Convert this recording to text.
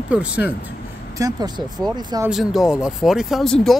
10%، 10%، $40,000، $40,000.